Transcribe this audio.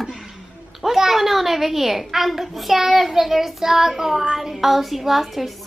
What's going on over here? I'm trying to put her sock on. Oh, she lost her